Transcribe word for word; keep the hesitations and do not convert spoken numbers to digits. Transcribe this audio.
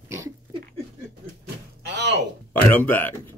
Ow! All right, I'm back.